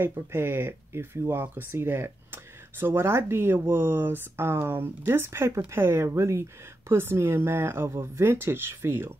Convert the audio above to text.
Paper pad, if you all could see that. So what I did was, this paper pad really puts me in mind of a vintage feel.